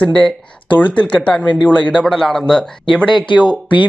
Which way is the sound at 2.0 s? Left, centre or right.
Centre.